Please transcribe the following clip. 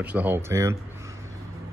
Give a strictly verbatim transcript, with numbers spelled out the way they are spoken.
The whole town.